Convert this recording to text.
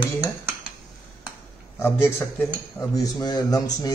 है, आप देख सकते हैं अभी इसमें लम्प्स नहीं।